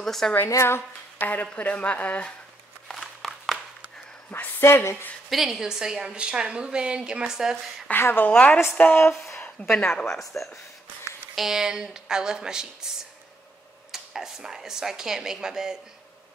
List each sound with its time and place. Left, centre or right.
0.0 s a woman's voice: centre
1.2 s speech: left
2.9 s a sound: centre
4.3 s speech: left
5.3 s a woman's voice: centre
7.9 s a woman's voice: left
9.8 s speech: left
10.0 s a woman's voice: centre
13.9 s a woman's voice: centre